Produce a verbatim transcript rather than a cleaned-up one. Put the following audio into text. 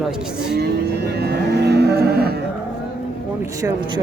Ikisi. On ikişer buçuk.